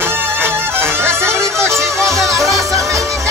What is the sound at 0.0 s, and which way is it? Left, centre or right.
Music, right.